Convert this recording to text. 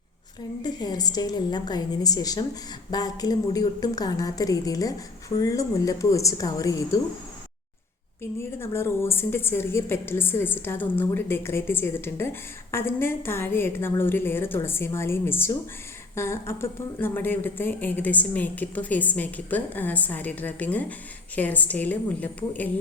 Front hair സ്റ്റൈലെല്ലാം കഴിഞ്ഞതിന് ശേഷം ബാക്കിൽ മുടി ഒട്ടും കാണാത്ത രീതിയിൽ ഫുള്ള് മുല്ലപ്പൂ വെച്ച് കവർ ചെയ്തു. പിന്നീട് നമ്മൾ റോസിന്റെ ചെറിയ പെറ്റൽസ് വെച്ചിട്ട് അതൊന്നുകൂടി ഡെക്കറേറ്റ് ചെയ്തിട്ടുണ്ട്. അതിന് താഴെയായിട്ട് നമ്മൾ ഒരു ലെയർ തുളസിമാലയും വെച്ചു. അപ്പോൾ ഇപ്പം നമ്മുടെ ഇവിടുത്തെ ഏകദേശം makeup, face makeup, sari draping, hair style, മുല്ലപ്പൂ.